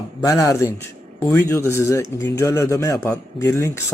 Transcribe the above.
Ben Erdinç. Bu videoda size güncel ödeme yapan bir link.